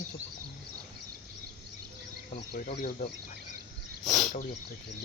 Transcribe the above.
మనం పోయేటప్పుడు చెప్దాం, పోయేటప్పుడు చెప్తా. వెళ్ళి.